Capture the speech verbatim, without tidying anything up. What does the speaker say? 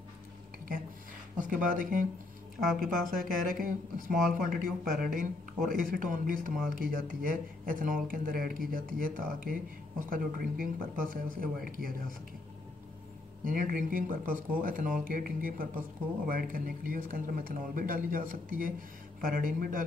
ठीक है। उसके बाद देखें आपके पास है, कह रहा है कि small quantity of पैराडीन और एसीटोन भी इस्तेमाल की जाती है, एथेनॉल के अंदर ऐड की जाती है ताकि उसका जो ड्रिंकिंग पर्पस है उसे अवॉइड किया जा सके। यानी ड्रिंकिंग पर्पस को, एथेनॉल के ड्रिंकिंग पर्पस को अवॉइड करने के लिए उसके अंदर मेथनॉल भी डाली जा सकती है, पैराडीन भी डाली।